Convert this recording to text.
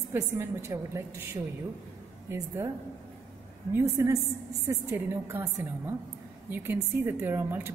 Specimen which I would like to show you is the mucinous cystadenocarcinoma. You can see that there are multiple